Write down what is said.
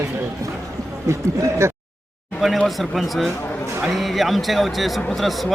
पिंपळनेगाव सरपंच आणि जे आमच्या गावचे सुपुत्र.